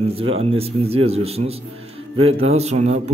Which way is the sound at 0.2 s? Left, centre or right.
Right.